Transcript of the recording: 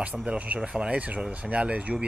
Bastante los sensores que van a ir, sensores de señales, lluvia.